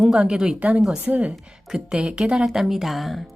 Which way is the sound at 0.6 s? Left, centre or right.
Right.